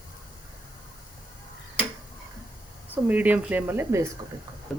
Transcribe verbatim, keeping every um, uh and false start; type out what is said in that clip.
So medium ಫ್ಲೇಮಲ್ಲೇ ಬೇಯಿಸ್ಕೋಬೇಕು.